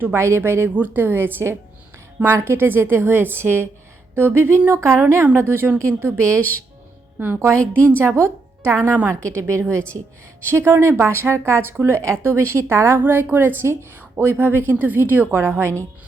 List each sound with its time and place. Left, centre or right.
0.0 s a woman's voice: right
13.0 s a woman's voice: right